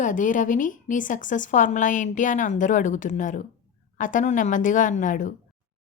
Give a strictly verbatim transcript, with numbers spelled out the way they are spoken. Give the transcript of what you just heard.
అదే రవిని నీ సక్సెస్ ఫార్ములా ఏంటి అని అందరూ అడుగుతున్నారు. అతను నెమ్మదిగా అన్నాడు.